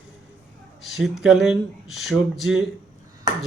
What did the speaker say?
শীতকালীন সবজি।